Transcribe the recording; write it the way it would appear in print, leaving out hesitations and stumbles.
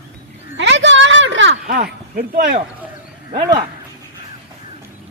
എടാ, ഗോളാ. ആ, എടുത്തു പോയോ? വേണോ?